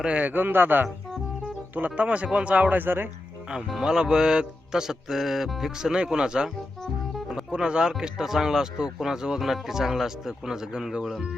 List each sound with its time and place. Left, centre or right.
0.0 s speech: right
2.0 s speech: right
2.7 s speech: right
3.8 s music: centre
6.0 s speech: centre
7.5 s music: right